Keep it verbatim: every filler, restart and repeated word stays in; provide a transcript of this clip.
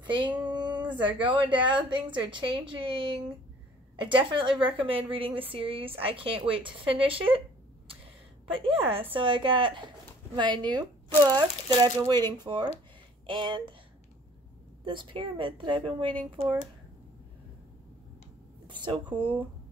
Things are going down, things are changing. I definitely recommend reading the series. I can't wait to finish it. But yeah, so I got my new book that I've been waiting for, and this pyramid that I've been waiting for. It's so cool.